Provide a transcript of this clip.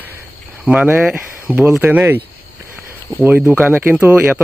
মানে বলতে নেই, ওই দোকানে কিন্তু এত।